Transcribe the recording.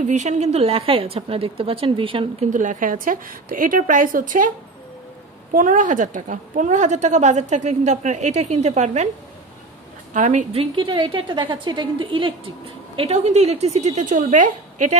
Vision কিন্তু লেখাই আছে, আপনারা দেখতে পাচ্ছেন ভিশন কিন্তু লেখাই আছে। তো এটার প্রাইস হচ্ছে 15,000 টাকা। 15,000 টাকা বাজেট থাকলে কিন্তু আপনারা এটা কিনতে পারবেন। আর আমি ড্রিঙ্কিটের এটা একটা দেখাচ্ছি, এটা কিন্তু ইলেকট্রিক, এটাও কিন্তু ইলেকট্রিসিটিতে চলবে। এটা।